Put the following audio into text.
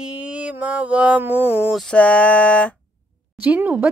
وموسى. ஜின்.